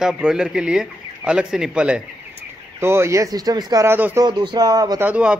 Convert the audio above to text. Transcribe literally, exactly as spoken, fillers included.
Broiler के लिए अलग से निप्पल है। तो ये सिस्टम इसका रहा दोस्तों। दूसरा बता दूं आप।